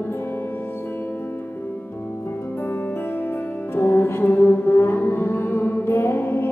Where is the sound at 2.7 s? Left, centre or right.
Left.